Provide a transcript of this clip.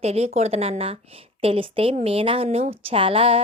తెలియకూడదు నాన్న. తెలిస్తే మీనాను చాలా.